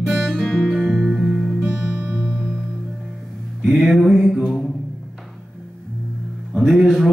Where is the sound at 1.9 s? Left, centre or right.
Right.